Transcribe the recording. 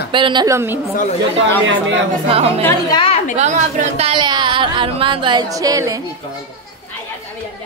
Pero no es lo mismo. Yo todas mis amigas. Más o menos. Vamos a preguntarle a Armando, al Chele.